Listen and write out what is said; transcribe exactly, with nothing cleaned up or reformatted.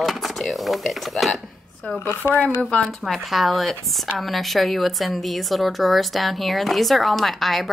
Palettes too. We'll get to that. So before I move on to my palettes, I'm gonna show you what's in these little drawers down here. These are all my eyebrow.